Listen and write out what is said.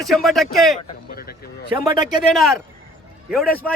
100%, 100% देणार. एवढेच.